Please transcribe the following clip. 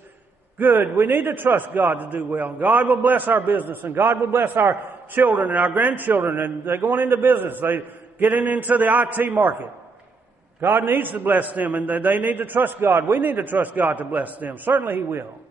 Good. We need to trust God to do well. God will bless our business, and God will bless our children and our grandchildren, and they're going into business. They're getting into the IT market. God needs to bless them, and they need to trust God. We need to trust God to bless them. Certainly He will.